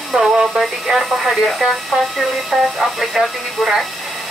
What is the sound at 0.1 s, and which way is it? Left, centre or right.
Speech, centre.